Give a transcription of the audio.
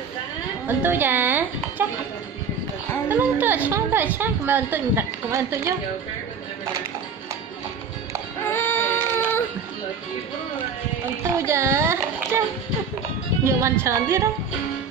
អន្ទូចាចាទៅទៅឆ្ងាយទៅឆ្ងាយកុំឲ្យអន្ទូកុំឲ្យអន្ទូយកអន្ទូចាចាយកបានច្រើនទៀតណា។